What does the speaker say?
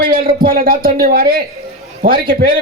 50,000 రూపాయల దాతండి. వారికి పేరు.